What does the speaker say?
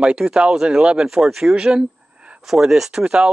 My 2011 Ford Fusion for this